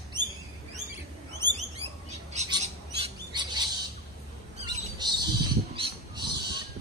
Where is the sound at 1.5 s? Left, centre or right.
Right.